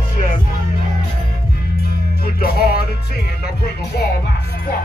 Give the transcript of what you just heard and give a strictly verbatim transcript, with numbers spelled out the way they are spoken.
Chef. With the heart of ten, I bring them all, I spark.